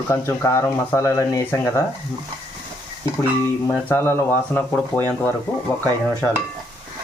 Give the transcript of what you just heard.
కొంచెం కారం మసాలాలన్నీ వేసాం కదా, ఇప్పుడు ఈ మసాలాల వాసన కూడా పోయేంత వరకు ఒక 5 నిమిషాలు.